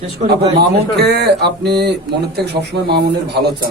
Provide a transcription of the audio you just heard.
আপু, মামুনকে আপনি মনের থেকে সবসময় মামুনের ভালো চান।